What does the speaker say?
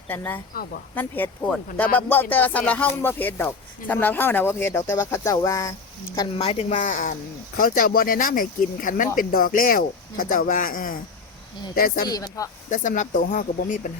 แต่นะ เอาบ่ มันเผ็ดโพดแต่ว่าบ่แต่ว่าสำหรับเฮามันบ่เผ็ดดอกสำหรับเฮาน่ะบ่เผ็ดดอกแต่ว่าเขาเจ้าว่าคันหมายถึงว่าเขาเจ้าบ่แนะนำให้กินคันมันเป็นดอกแล้ว เขาเจ้าว่าเออ แต่สำ มันเพราะ แต่สำหรับตัวเฮาก็บ่มีปัญหา